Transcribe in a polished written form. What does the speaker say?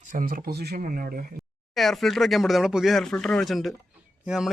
Sensor position മുന്നേ അവിടെ air filter വെക്കാൻ പറ്റും. നമ്മൾ പുതിയ എയർ ഫിൽറ്റർ മേടിച്ചിട്ടുണ്ട്. ഇനി നമ്മൾ.